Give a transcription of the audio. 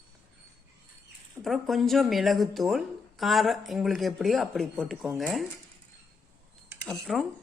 அப்புறம் கொஞ்சம் மிளகுத்தூள், காரம் உங்களுக்கு எப்படியோ அப்படி போட்டுக்கோங்க. அப்புறம்